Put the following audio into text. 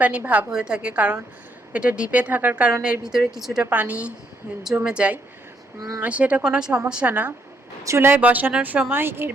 পানি ভাব হয়ে থাকে, কারণ এটা ডিপে থাকার কারণে এর ভিতরে কিছুটা পানি জমে যায়। সেটা কোনো সমস্যা না। চুলায় বসানোর সময় এর